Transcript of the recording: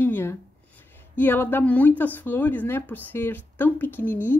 E ela dá muitas flores, né? Por ser tão pequenininha.